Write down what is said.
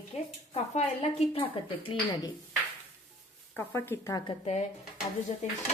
ಕಫ ಎಲ್ಲ ಕಿತ್ತು ಹಾಕತ್ತೆ, ಕ್ಲೀನಾಗಿ ಕಫ ಕಿತ್ತು ಹಾಕತ್ತೆ. ಅದ್ರ ಜೊತೆ.